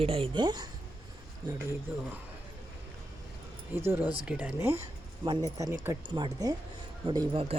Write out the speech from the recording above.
ಗಿಡ ಇದೆ ನೋಡಿ. ಇದು ರೋಸ್ ಗಿಡನೇ. ಮೊನ್ನೆ ತಾನೇ ಕಟ್ ಮಾಡಿದೆ ನೋಡಿ ಇವಾಗ.